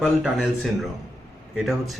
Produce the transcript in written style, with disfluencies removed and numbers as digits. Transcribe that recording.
Tunnel syndrome, এটা হচ্ছে।